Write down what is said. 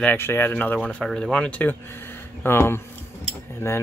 Actually add another one if I really wanted to. And then